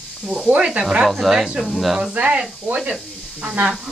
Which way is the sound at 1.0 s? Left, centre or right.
Centre.